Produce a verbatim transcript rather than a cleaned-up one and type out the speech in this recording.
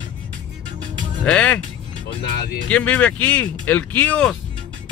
¿Eh? Con nadie. ¿Quién vive aquí? El Kíos.